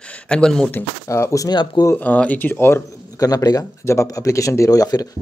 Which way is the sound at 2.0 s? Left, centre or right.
Left.